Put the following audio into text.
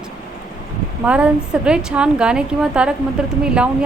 महाराजांचे सगळे छान गाणे किंवा तारक मंत्र तुम्ही लावून.